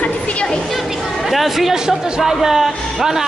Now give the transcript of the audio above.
Gaat die video heten? De video stopt als wij de Ranna.